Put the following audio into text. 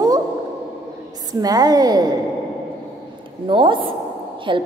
Smell. Nose help.